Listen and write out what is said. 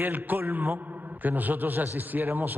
El colmo que nosotros asistiéramos.